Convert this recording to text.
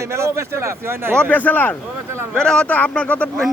ও bachelor, এটা হয়তো আপনার কথা।